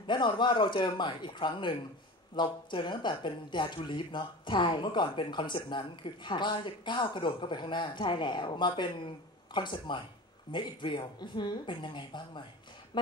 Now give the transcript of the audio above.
แน่นอนว่าเราเจอใหม่อีกครั้งหนึ่ง เราเจอกันตั้งแต่เป็น Dare to Leap เนาะ ใช่ เมื่อก่อนเป็นคอนเซปต์นั้นคือ ค่ะ กล้าจะก้าวกระโดดเข้าไปข้างหน้า ใช่แล้ว มาเป็นคอนเซปต์ใหม่ Make it real อือหือ เป็นยังไงบ้างใหม่